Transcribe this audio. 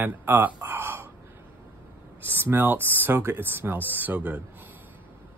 And oh, smells so good. It smells so good.